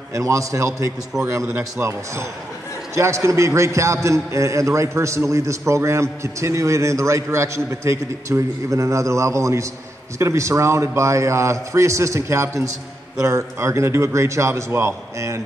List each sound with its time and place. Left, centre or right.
0.1 s a man's voice: right